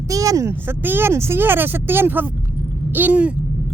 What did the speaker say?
Sten, sten, ser sten på